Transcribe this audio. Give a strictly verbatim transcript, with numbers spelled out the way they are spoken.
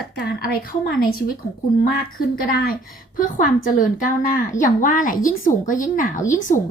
จัดการอะไรเข้ามาในชีวิตของคุณมากขึ้นก็ได้ เพื่อความเจริญก้าวหน้า อย่างว่าแหละยิ่งสูงก็ยิ่งหนาว ยิ่งสูง